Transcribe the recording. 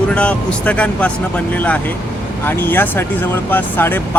पूर्ण पुस्तकांपासून बनलेलं आहे आणि यासाठी जवळपास साडे